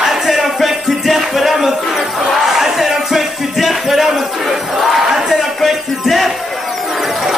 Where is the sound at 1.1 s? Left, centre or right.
Centre.